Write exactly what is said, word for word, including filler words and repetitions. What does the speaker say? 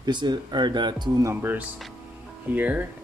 These are the two numbers here.